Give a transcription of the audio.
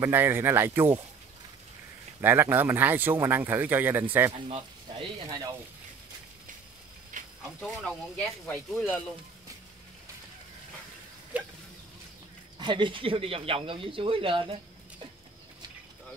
Bên đây thì nó lại chua. Để lát nữa mình hái xuống mình ăn thử cho gia đình xem. Anh Mật sĩ anh hai đầu. Ông xuống đâu ông ghét quầy chuối lên luôn. Ai biết kêu đi vòng vòng đâu dưới suối lên á.